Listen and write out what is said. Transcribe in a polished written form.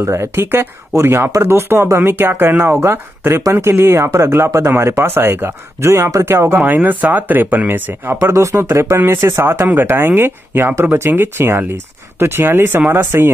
रहा है, ठीक है। और यहाँ पर दोस्तों अब हमें क्या करना होगा, 53 के लिए यहाँ पर अगला पद हमारे पास आएगा, जो यहाँ पर क्या होगा -7 53 में से, यहाँ पर दोस्तों 53 में से 7 हम घटाएंगे, यहाँ पर बचेंगे 46, तो 46 हमारा सही।